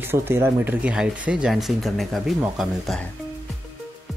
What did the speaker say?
113 metre की height से giant swing करने का भी मौका मिलता है।